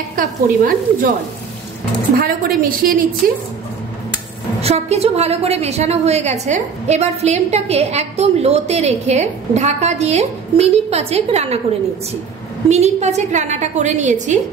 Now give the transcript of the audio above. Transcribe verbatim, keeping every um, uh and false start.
এক কাপ পরিমাণ জল। ভালো করে মিশিয়ে নিচ্ছি। সবকিছু ভালো করে মেশানো হয়ে গেছে। এবার ফ্লেমটাকে একদম লোতে রেখে ঢাকা দিয়ে মিনিট পাঁচেক রান্না করে নিচ্ছি। মিনিট পাঁচেক রান্নাটা করে নিয়েছি।